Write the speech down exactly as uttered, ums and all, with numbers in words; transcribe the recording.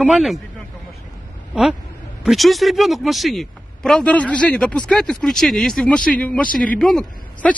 Нормальным? Ребенка в машине. А? При чем здесь ребенок в машине? Правила дорожного движения допускает исключение? Если в машине, в машине ребенок, значит.